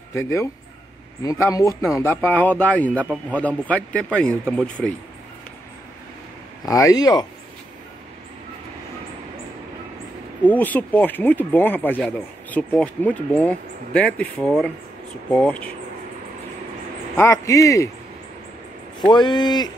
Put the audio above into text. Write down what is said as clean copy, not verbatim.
Entendeu? Não tá morto não, dá pra rodar ainda, dá pra rodar um bocado de tempo ainda o tambor de freio. Aí, ó. O suporte muito bom, rapaziada, ó. Suporte muito bom, dentro e fora, suporte. Aqui foi